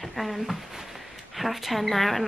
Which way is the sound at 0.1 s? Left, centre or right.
Centre.